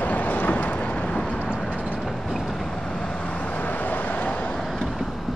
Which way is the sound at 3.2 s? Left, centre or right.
Left.